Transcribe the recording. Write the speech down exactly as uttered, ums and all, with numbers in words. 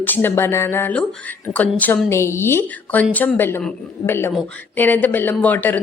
చిన్న బనానాలు, కొంచెం నెయ్యి, కొంచెం బెల్లం బెల్లము. నేనైతే బెల్లం వాటర్.